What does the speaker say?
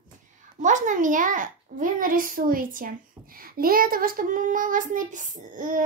Можно меня вы нарисуете. Для этого, чтобы мы вас